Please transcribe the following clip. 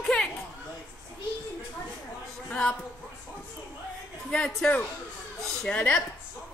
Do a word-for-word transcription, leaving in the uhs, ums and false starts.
Kick! Shut up. Kick out two. Shut up.